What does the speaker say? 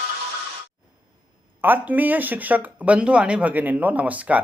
आत्मीय शिक्षक बंधू आणि भगिनींनो, नमस्कार.